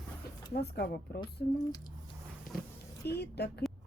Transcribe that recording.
Ласкаво просимо. І такий.